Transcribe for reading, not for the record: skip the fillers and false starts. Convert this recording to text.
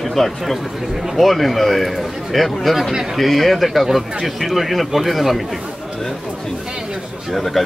Κοιτάξτε, όλοι είναι, και οι 11 αγροτικοί σύλλογοι είναι πολύ δυναμικοί. Και 11.